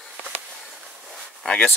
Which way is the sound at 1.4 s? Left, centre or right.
Left.